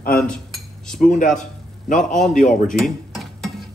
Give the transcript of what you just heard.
And spoon that not on the aubergine.